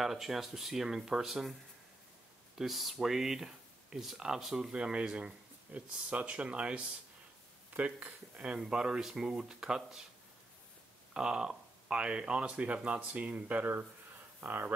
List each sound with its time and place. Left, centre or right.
0.0 s speech: centre; by 8.5 s right
8.5 s speech: centre
11.1 s speech: centre
14.4 s speech: right